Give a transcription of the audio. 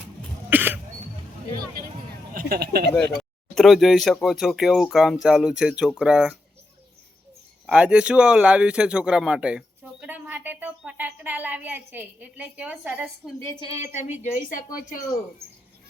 મિત્રો, જોઈ શકો છો કેવું કામ ચાલુ છે. છોકરા આજે શું લાવ્યું છે છોકરા માટે? છોકરા માટે તો ફટાકડા લાવ્યા છે, એટલે કેવો સરસ ખૂંદે છે, તમે જોઈ શકો છો.